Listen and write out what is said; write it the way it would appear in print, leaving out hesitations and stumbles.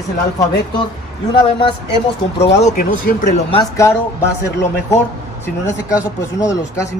Es el Alpha Vector. Y una vez más hemos comprobado que no siempre lo más caro va a ser lo mejor, sino en este caso pues uno de los casi